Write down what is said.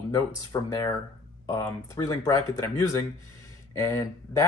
Notes from their 3-link bracket that I'm using, and that